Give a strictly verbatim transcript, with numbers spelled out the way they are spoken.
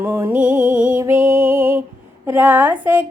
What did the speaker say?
నీవే. రాస.